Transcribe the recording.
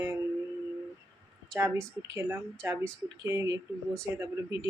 চা বিস্কুট খেলাম। চা বিস্কুট খেয়ে একটু বসে তারপরে ভিডিও।